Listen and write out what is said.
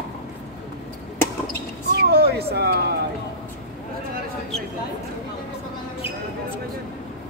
Oy, say.